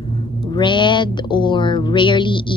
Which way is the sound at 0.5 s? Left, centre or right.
Centre.